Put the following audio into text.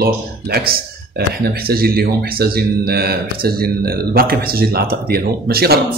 بالعكس، حنا محتاجين لهم، محتاجين الباقي، محتاجين العطاء ديالهم، ماشي غير.